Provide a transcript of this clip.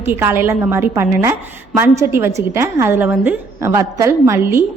காலையில் இந்த மாதிரி பண்ணினேன். மண் சட்டி வச்சுக்கிட்டேன். அதில் வந்து வத்தல், மல்லி,